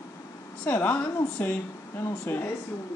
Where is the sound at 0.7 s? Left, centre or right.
Left.